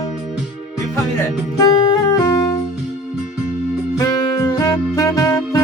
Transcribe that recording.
리파미레.